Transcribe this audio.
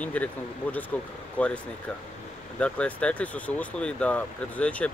Indirektnog budžetskog korisnika. Dakle, stekli su se uslovi da preduzeće